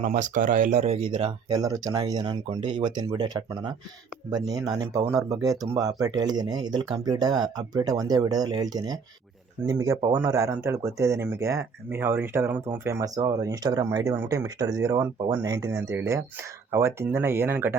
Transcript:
ನಮಸ್ಕಾರ, ಎಲ್ಲರೂ ಹೇಗಿದ್ದೀರಾ? ಎಲ್ಲರೂ ಚೆನ್ನಾಗಿದ್ದೀರಾ ಅಂದ್ಕೊಂಡು ಇವತ್ತಿನ ವೀಡಿಯೋ ಸ್ಟಾರ್ಟ್ ಮಾಡೋಣ ಬನ್ನಿ. ನಾನು ನಿಮ್ಮ ಪವನ್ ಅವ್ರ ಬಗ್ಗೆ ತುಂಬ ಅಪ್ಡೇಟ್ ಹೇಳಿದ್ದೀನಿ. ಇದ್ರಲ್ಲಿ ಕಂಪ್ಲೀಟಾಗಿ ಅಪ್ಡೇಟ್ ಒಂದೇ ವೀಡಿಯೋದಲ್ಲಿ ಹೇಳ್ತೀನಿ ನಿಮಗೆ. ಪವನ್ ಅವ್ರು ಯಾರು ಅಂತೇಳಿ ಗೊತ್ತಿದೆ ನಿಮಗೆ. ಅವ್ರ ಇನ್ಸ್ಟಾಗ್ರಾಮ್ ತುಂಬ ಫೇಮಸ್ಸು. ಅವರ ಇನ್ಸ್ಟಾಗ್ರಾಮ್ ID ಬಂದ್ಬಿಟ್ಟು Mr01Pavan19 ಅಂತೇಳಿ. ಅವತ್ತಿನ ದಿನ ಏನೇನು ಘಟನೆ.